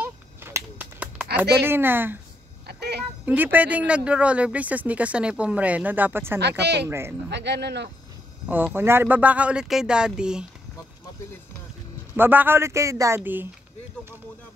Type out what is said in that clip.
O, dali na. Ate. Hindi pwedeng nagro-rollerblades tapos hindi ka sanay pumreno. Dapat sanay ka Ate. pumreno. Pag ano no. O, kunyari, baba ka ulit kay daddy. Mabilis na si... Baba ka ulit kay daddy. Dito ka muna.